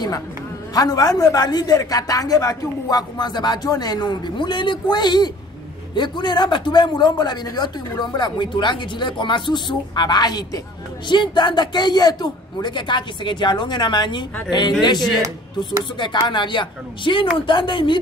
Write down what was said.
Hano banwe ba leader Katangais, ba Kyungu wa Kumwanza, ba John Numbi. Mulele kwehi? Ekunena amba tube mulombola bino byo twimulombola, mwitulangijileko masusu abahite. Shi ntanda ke yetu, muleke ka Tshisekedi alonge na manyi, endeshe, tususuke ka nabya. Shino ntanda.